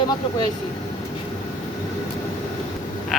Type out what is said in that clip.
মাত্র কয়েছি।